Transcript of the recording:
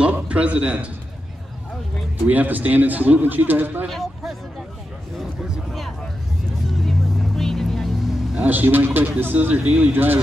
Club President. Do we have to stand and salute when she drives by? Ah, she went quick. This is her daily driver.